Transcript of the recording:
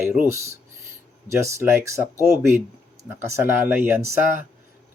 Virus. Just like sa COVID, nakasalalay yan sa